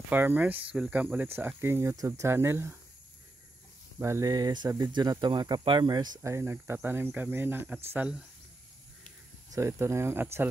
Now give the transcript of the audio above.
Farmers, welcome ulit sa aking YouTube channel. Bale, sa video na to mga ka-farmers ay nagtatanim kami ng atsal. So ito na yung atsal.